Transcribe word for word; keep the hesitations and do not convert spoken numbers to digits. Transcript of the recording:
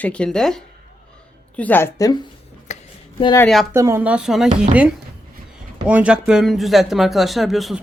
Şekilde düzelttim. Neler yaptım ondan sonra Yiğit'in oyuncak bölümünü düzelttim arkadaşlar. Biliyorsunuz.